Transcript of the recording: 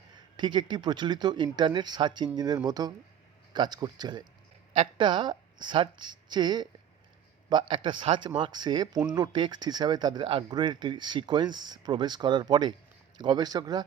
ঠিক একটি প্রচলিত ইন্টারনেট সার্চ ইঞ্জিনের মতো কাজ করছে। একটা সার্চে বা একটা সার্চ মার্কসে পূর্ণ টেক্সট হিসাবে তাদের আগ্রহের সিকোয়েন্স প্রবেশ করার পরে গবেষকরা।